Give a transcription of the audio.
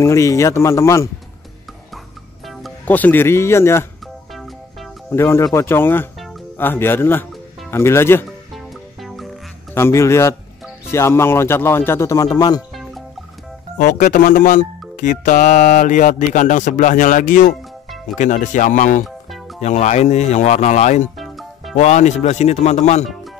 Ngeliat teman-teman, kok sendirian ya ondel-ondel pocongnya. Ah, biarin lah, ambil aja. Sambil lihat si Amang loncat-loncat tuh teman-teman. Oke teman-teman, kita lihat di kandang sebelahnya lagi yuk. Mungkin ada si Amang yang lain nih, yang warna lain. Wah, ini sebelah sini teman-teman.